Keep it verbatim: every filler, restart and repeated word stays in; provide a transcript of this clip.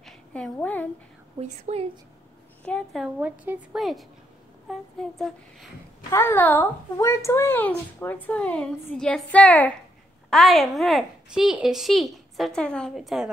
And when we switch, we can't tell which is which. Hello, we're twins. We're twins. Yes, sir. I am her. She is she. Sometimes I pretend.